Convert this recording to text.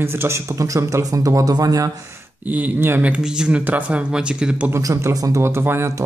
Międzyczasie podłączyłem telefon do ładowania i nie wiem, jakimś dziwnym trafem w momencie, kiedy podłączyłem telefon do ładowania, to